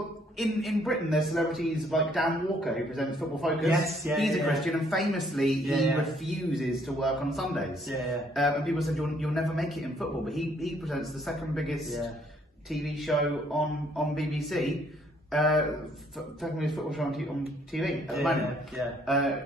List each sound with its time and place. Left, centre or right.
0.4 s a man's voice: centre